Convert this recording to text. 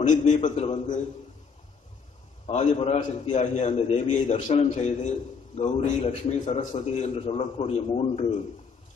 மணித்வீபத்தில் வந்து ஆதிபராசக்தியாகிய அந்த தேவியை தரிசனம் செய்து கௌரி, லக்ஷ்மி, சரஸ்வதி என்று சொல்லக்கூடிய மூன்று